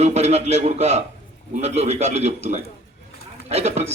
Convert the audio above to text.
పడినట్లే కూడా ఉన్నట్లు రికార్డులు చెప్తున్నాయి. అయితే ప్రతి